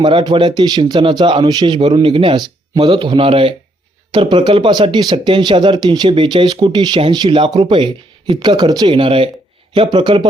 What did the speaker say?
मराठवाड्यातील सिंचनाचा अनुशेष भरून निघण्यास मदत होणार आहे. तर प्रकल्पासाठी 87,342 कोटी 86 लाख रुपये इतका खर्च येणार आहे. या प्रकल्पात.